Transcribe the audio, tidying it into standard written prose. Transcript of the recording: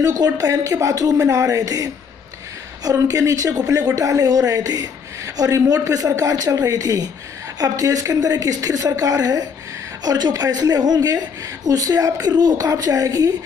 Coat पहन के bathroom में नहा रहे थे और उनके नीचे घुपले घोटाले हो रहे थे और रिमोट पे सरकार चल रही थी। अब देश के अंदर एक स्थिर सरकार है और जो फैसले होंगे उससे आपकी रूह कांप जाएगी।